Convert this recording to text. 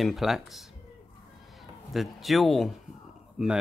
Simplex. The dual mode.